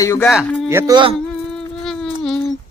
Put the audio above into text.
યુગા એ તો.